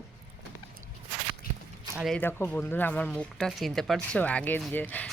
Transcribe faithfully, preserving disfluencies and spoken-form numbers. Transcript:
আর এই দেখো বন্ধুরা, আমার মুখটা চিনতে পারছো? আগের যে।